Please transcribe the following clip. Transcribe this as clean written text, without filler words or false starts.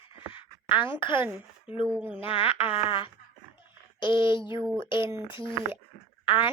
Uncle ลุงน้าอา AUNT.